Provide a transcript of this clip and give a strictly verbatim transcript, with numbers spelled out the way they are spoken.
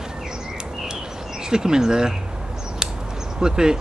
Stick them in there, clip it.